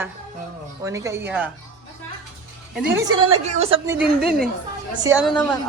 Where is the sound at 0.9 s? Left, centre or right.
Centre.